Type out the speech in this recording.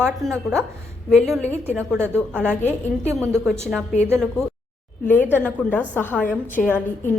పొరపాటున కూడా వెల్లుల్లి తినకూడదు. అలాగే ఇంటి ముందుకొచ్చిన పేదలకు లేదనకుండా సహాయం చేయాలి.